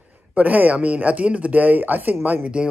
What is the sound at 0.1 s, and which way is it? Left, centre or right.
Speech, right.